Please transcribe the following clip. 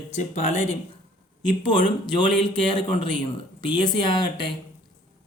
വെച്ച് പലരും ഇപ്പോഴും ജോലിയിൽ കയറിക്കൊണ്ടിരിക്കുന്നത്. PSC ആകട്ടെ.